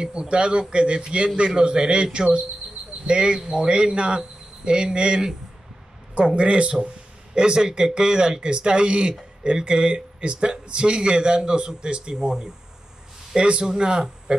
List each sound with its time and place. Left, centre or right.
0.0 s speech: right
13.4 s speech: right